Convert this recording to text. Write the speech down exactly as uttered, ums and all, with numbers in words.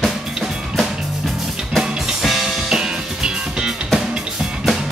(no speech)